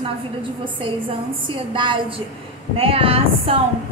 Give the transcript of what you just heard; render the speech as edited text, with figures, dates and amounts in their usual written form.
Na vida de vocês, a ansiedade, né? A ação.